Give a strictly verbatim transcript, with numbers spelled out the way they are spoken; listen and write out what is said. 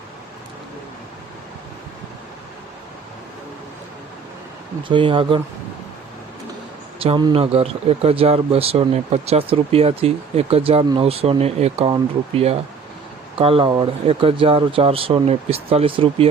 જોઈએ આગળ. જામનગર એક હજાર બસો ને પચાસ રૂપિયાથી એક હજાર નવસો ને એકાવન રૂપિયા. કાલાવડ એક હજાર ચારસો ને પિસ્તાલીસ રૂપિયા.